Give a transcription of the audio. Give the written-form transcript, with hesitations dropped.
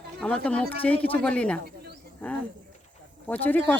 আমরা তো মুখ চেয়েই কিছু বলি না। হ্যাঁ, প্রচুরই কষ্ট।